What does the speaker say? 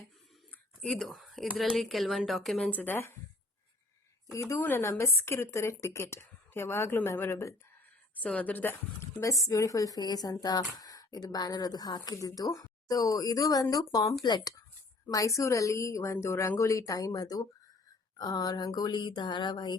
ಇದು ಇದರಲ್ಲಿ ಕೆಲವೊಂದು ಡಾಕ್ಯುಮೆಂಟ್ಸ್ ಇದೆ. ಇದು ನನ್ನ ಮಿಸ್ ಕಿರುತೆರೆ ಟಿಕೆಟ್, ಯಾವಾಗಲೂ ಮೆಮೊರಬಲ್. ಸೊ ಅದ್ರದ್ದು best beautiful face ಅಂತ ಇದು ಬ್ಯಾನರ್ ಅದು ಹಾಕಿದ್ದು. ಸೊ ಇದು ಒಂದು ಪಾಂಪ್ಲೆಟ್, ಮೈಸೂರಲ್ಲಿ ಒಂದು ರಂಗೋಲಿ ಟೈಮ್ ಅದು, ರಂಗೋಲಿ ಧಾರಾವಾಹಿ.